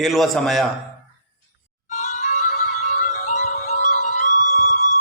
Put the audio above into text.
ಏಳುವ ಸಮಯ.